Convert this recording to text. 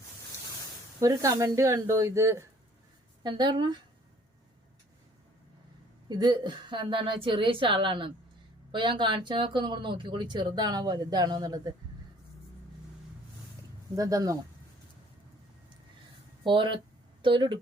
ഒരു കമന്റ് കണ്ടു, ഇത് എന്താ പറഞ്ഞ, ഇത് എന്താണ് ചെറിയ ഷാളാണ്. അപ്പൊ ഞാൻ കാണിച്ചതൊക്കെ നിങ്ങൾ നോക്കിക്കോളി, ചെറുതാണോ വലുതാണോ എന്നുള്ളത്. ഇതെന്താന്നോ ഓരോരുത്തരും.